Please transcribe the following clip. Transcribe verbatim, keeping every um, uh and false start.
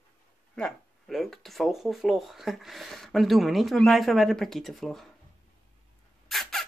Nou, leuk, de vogelvlog. Maar dat doen we niet, we blijven bij de parkietenvlog.